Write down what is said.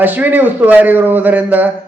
ಅಶ್ವಿನಿ ಉಸ್ತುವಾರಿ ಇರುವುದರಿಂದ.